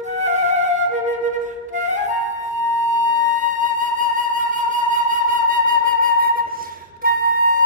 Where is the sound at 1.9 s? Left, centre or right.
Right.